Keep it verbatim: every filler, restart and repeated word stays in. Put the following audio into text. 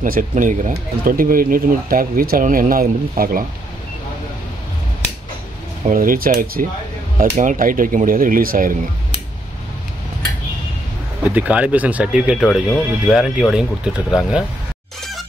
நான் செட் பண்ணியிருக்கிறேன். அந்த twenty five newton metre torque reach ஆகணும்னு என்ன ஆகுதுன்னு பார்க்கலாம். அவ்வளோ ரீச் ஆகிடுச்சு. அதுக்கு மேலே டைட் வைக்க முடியாது, ரிலீஸ் ஆயிருங்க. With calibration சர்டிஃபிகேட்டோடையும் with வேரண்டியோடையும் கொடுத்துட்ருக்குறாங்க.